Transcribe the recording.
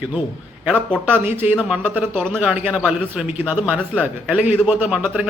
എടാ പൊട്ടാ, നീ ചെയ്യുന്ന മണ്ടത്തരം തുറന്നു കാണിക്കാനാണ് പലരും ശ്രമിക്കുന്നത്, അത് മനസ്സിലാക്കുക. അല്ലെങ്കിൽ ഇതുപോലത്തെ മണ്ടത്തരങ്ങൾ.